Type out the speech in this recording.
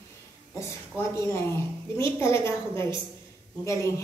Tapos, konti lang yan. Lumiit talaga ako, guys. Ang galing.